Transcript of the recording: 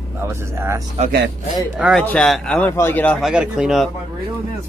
That was his ass. Okay. Hey, all right, chat. I'm gonna probably get off. I gotta clean up. My burrito with me?